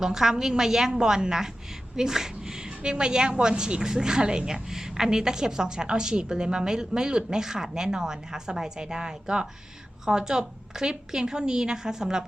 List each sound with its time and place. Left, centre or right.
0.0 s a woman's voice: centre